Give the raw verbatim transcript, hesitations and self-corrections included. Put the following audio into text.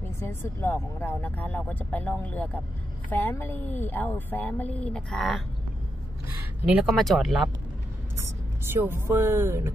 วินเซนต์สุดหล่อของเรานะคะ เราก็จะไปล่องเรือกับ Family our family นะคะ วันนี้เราก็มาจอดรับ โชเฟอร์